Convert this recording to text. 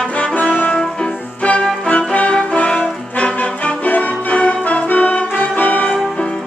(no speech)